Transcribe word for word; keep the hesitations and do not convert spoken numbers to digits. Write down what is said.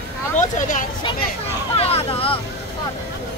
啊，无找的小妹。画的，画的。